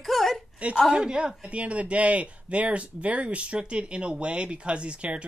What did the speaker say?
Could. It could, yeah. At the end of the day, they're very restricted in a way because these characters